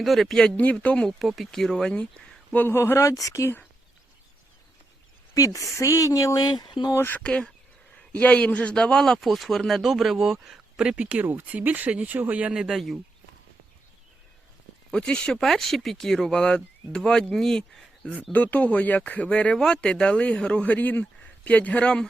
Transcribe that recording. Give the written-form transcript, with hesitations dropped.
Помідори 5 днів тому попікіровані. Волгоградські. Підсиніли ножки. Я їм же ж давала фосфорне добриво при пікіровці. Більше нічого я не даю. Оці, що перші пікірувала, 2 дні до того, як виривати, дали грогрін 5 грам.